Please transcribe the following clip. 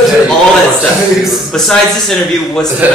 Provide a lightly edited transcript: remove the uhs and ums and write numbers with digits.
All that stuff. Besides this interview, what's the